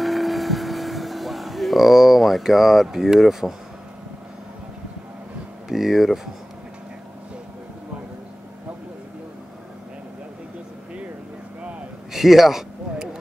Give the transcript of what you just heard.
Oh my God, beautiful. Beautiful. Yeah.